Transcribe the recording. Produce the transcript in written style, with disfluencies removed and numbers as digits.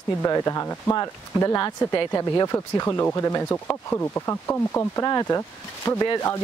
Niet buiten hangen. Maar de laatste tijd hebben heel veel psychologen de mensen ook opgeroepen van kom, kom praten. Probeer al die